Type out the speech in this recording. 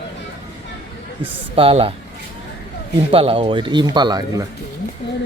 ইসপালা, impala, ও এটা impala এগুলা।